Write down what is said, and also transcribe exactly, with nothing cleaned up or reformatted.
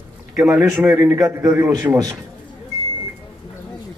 Και να λύσουμε ειρηνικά την διαδήλωσή μας.